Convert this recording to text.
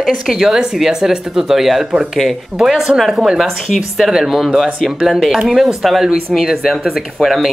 Es que yo decidí hacer este tutorial porque voy a sonar como el más hipster del mundo, así en plan de: a mí me gustaba Luismi desde antes de que fuera.